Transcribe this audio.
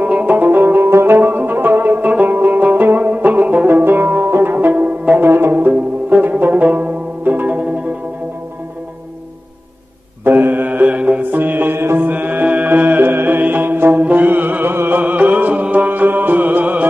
Ben size.